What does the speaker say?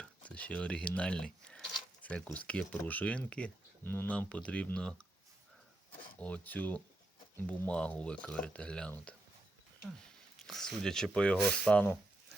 Це ще оригінальний. Це куски пружинки. Ну, нам потрібно оцю бумагу виковирити, глянути. Судячи по його стану,